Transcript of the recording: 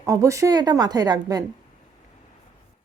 অবশ্যই এটা মাথায় রাখবেন।